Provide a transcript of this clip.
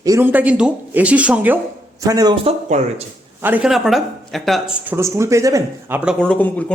এই রুমটা কিন্তু এসির সঙ্গেও ফ্যানের ব্যবস্থা করা রয়েছে। আর এখানে আপনারা একটা ছোটো স্টুল পেয়ে যাবেন। আপনারা কোনো রকম।